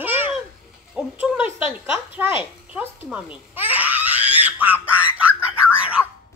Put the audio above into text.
엄청 맛있다니까? Try. Trust mommy.